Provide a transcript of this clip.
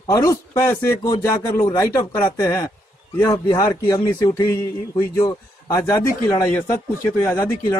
और उस पैसे को जाकर लोग राइट अप कराते हैं। यह बिहार की अग्नि से उठी हुई जो आजादी की लड़ाई है, सच पूछिए तो ये आजादी की लड़ाई।